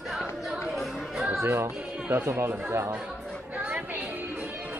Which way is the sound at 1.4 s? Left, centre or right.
Right.